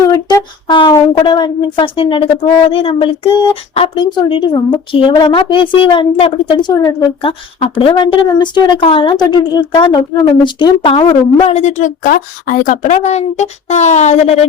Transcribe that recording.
விட்டு உன் கூட வந்துட்டு ஃபர்ஸ்ட் நைட் நடக்க போதே நம்மளுக்கு அப்படின்னு சொல்லிட்டு ரொம்ப கேவலமா பேசி வந்துட்டு அப்படி தடி சொல்லிட்டு இருக்கான். அப்படியே வந்துட்டு நம்ம மிஸ்டியோட காலெல்லாம் தொட்டுட்டு இருக்கா. தொட்டு நம்ம மிஸ்டியும் பாவம் ரொம்ப அழுதுட்டு இருக்கா. அதுக்கப்புறம் வந்துட்டு அதுல